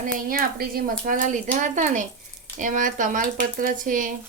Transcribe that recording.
અને અહીંયા આપણે જે મસાલા લીધા હતા ને, એમાં તમાલપત્ર છે.